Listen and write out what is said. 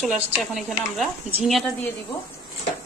চলে আসছে। এখন এখানে আমরা ঝিঙাটা দিয়ে দিব।